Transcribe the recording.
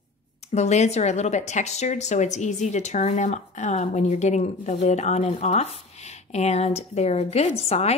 The lids are a little bit textured, so it's easy to turn them when you're getting the lid on and off. And they're a good size.